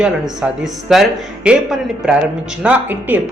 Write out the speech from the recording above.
సాధిస్తారు. ఏ పనిని ప్రారంభించినా ఇట్టే.